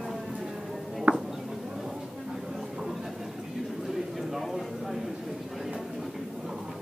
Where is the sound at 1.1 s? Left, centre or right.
Right.